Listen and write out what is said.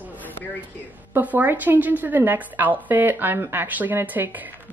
Very cute. Before I change into the next outfit, I'm actually gonna take